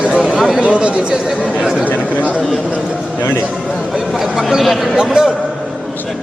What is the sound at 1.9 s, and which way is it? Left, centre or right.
Speech, left.